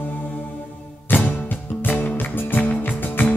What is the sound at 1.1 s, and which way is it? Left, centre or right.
Music, left.